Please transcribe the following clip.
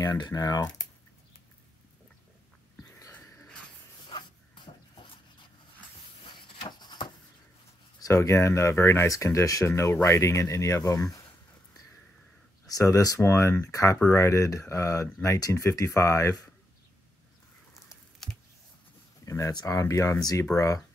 Now. So again, very nice condition, no writing in any of them. So this one, copyrighted 1955, and that's On Beyond Zebra.